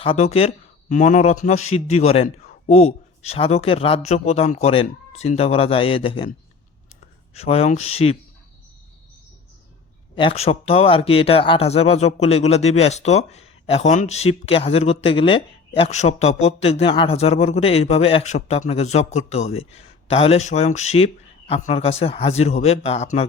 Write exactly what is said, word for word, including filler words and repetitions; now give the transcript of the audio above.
সাধকের মনোরত্ন সিদ্ধি করেন ও সাধকের রাজ্য প্রদান করেন। চিন্তা করা যায়, এ দেখেন স্বয়ং শিব। এক সপ্তাহ আর কি এটা আট হাজার বার জপ করলে এগুলো দেবে আসতো। এখন শিবকে হাজির করতে গেলে এক সপ্তাহ প্রত্যেক দিন আট হাজার বার করে এইভাবে এক সপ্তাহ আপনাকে জপ করতে হবে, তাহলে স্বয়ং শিব আপনার কাছে হাজির হবে বা আপনার।